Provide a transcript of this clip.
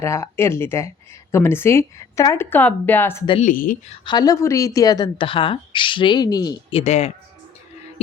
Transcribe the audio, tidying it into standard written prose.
ಇರಲಿದೆ. ಗಮನಿಸಿ, ತ್ರಾಟಕಾಭ್ಯಾಸದಲ್ಲಿ ಹಲವು ರೀತಿಯಾದಂತಹ ಶ್ರೇಣಿ ಇದೆ.